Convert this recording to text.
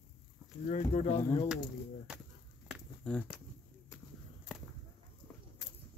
We're gonna go down the hill over there. Yeah.